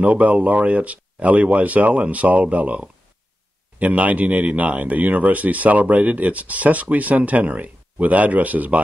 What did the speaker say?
Nobel laureates Elie Wiesel and Saul Bellow. In 1989, the university celebrated its sesquicentenary with addresses by